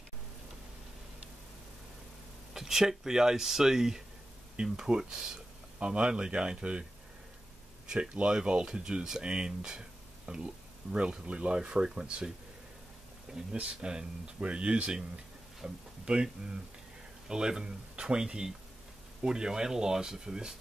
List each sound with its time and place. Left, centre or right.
2.5 s speech: centre
5.8 s speech: right
13.5 s speech: right
17.3 s speech: centre